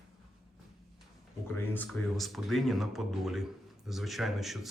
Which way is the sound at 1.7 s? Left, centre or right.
Centre.